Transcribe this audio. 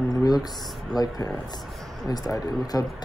We look like parents. At least I do. Look how